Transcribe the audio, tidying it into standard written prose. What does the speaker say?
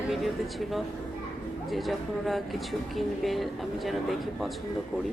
ভিডিওতে ছিল যে যখন ওরা কিছু কিনবে আমি যেন দেখে পছন্দ করি।